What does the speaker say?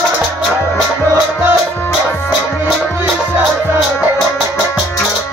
(no speech)